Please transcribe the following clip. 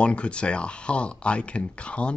One could say, aha, I can